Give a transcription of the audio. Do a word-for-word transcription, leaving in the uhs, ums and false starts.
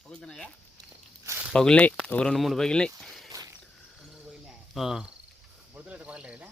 పగులుతున్నాయా? పగిలినాయి, ఒక రెండు మూడు పగిలినాయి. ఆ. బురదలు అయితే పగలలేదులే.